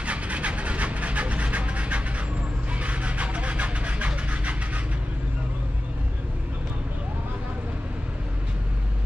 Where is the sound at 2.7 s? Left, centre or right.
Right.